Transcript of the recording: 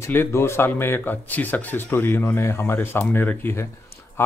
पिछले 2 साल में एक अच्छी सक्सेस स्टोरी इन्होंने हमारे सामने रखी है।